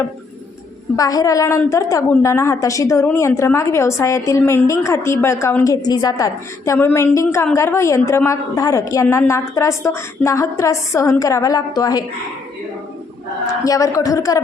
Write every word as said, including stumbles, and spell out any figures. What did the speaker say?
बाहेर आल्यानंतर त्या गुंडांना हाताशी धरून यंत्रमाग व्यवसायातील मेंडिंग खाती बळकावून घेतली जातात. त्यामुळे मेंडिंग कामगार व यंत्रमाग धारक यांना नाक त्रास तो नाहक त्रास सहन करावा लागतो आहे. यावर कठोर.